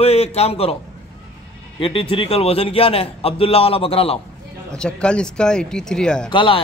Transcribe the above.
एक काम करो, 83 कल वजन किया ना, अब्दुल्ला वाला बकरा लाओ। अच्छा, कल इसका 83 आया। कल आया।